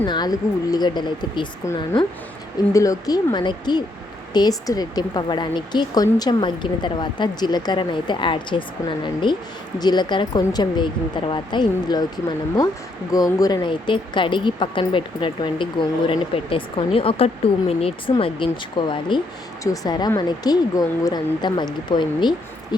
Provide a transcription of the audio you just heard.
4 ఉల్లిగడ్డలు అయితే తీసుకున్నాను. ఇందులోకి మనకి టేస్ట్ రెట్టింపు అవ్వడానికి కొంచెం మగ్గిన తర్వాత జీలకర్రను అయితే యాడ్ చేసుకున్నానండి. జీలకర్ర కొంచెం వేగిన తర్వాత ఇందులోకి మనము గోంగూరను అయితే కడిగి పక్కన పెట్టుకున్నటువంటి గోంగూరని పెట్టేసుకొని ఒక 2 మినిట్స్ మగ్గించుకోవాలి. చూసారా, మనకి గోంగూర అంతా మగ్గిపోయింది.